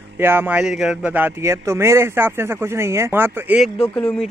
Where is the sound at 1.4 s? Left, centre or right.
Right.